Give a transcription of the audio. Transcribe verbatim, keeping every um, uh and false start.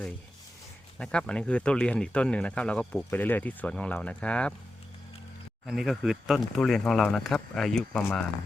ย นะครับ อันนี้คือต้นเรียนอีกต้นหนึ่งนะครับ เราก็ปลูกไปเรื่อยๆที่สวนของเรานะครับ อันนี้ก็คือต้นทุเรียนของเรานะครับ อายุประมาณ